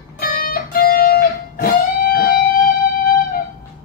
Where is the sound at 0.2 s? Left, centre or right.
Left.